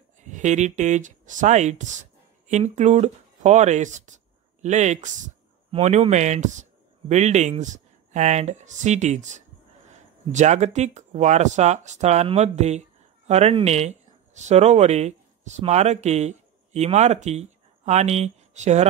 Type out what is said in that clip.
Heritage sites include forests, lakes, monuments, buildings and cities. जागतिक वारसा स्थळांमध्ये अरण्ये, सरोवरे, स्मारके, इमारती आणि शहरां.